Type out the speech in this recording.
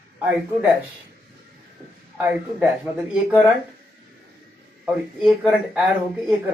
I2 dash, I2 dash, मतलब ये current और ये करंट ऐड होके ये करंट।